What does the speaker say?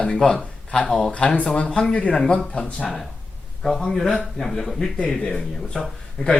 건 가능성은 확률이라는 건 변치 않아요. 그러니까 확률은 그냥 무조건 1대1 대응이에요. 그렇죠? 그러니까.